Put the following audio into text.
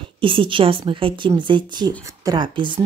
И сейчас мы хотим зайти в трапезную.